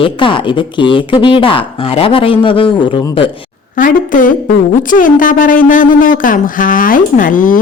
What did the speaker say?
കേക്കാ, ഇത് കേക്ക് വീടാ. ആരാ പറയുന്നത്? ഉറുമ്പ്. അടുത്ത് പൂച്ച എന്താ പറയുന്നതെന്ന് നോക്കാം. ഹായ്, നല്ല